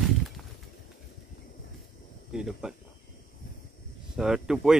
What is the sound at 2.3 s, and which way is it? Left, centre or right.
Speech, centre.